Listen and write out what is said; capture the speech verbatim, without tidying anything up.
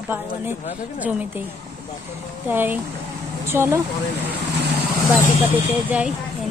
মানে জমিতেই। তাই চলো বার্থডে পার্টিতে যাই।